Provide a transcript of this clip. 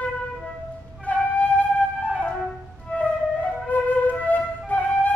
(no speech)